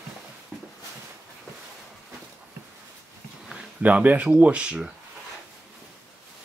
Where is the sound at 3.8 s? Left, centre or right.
Right.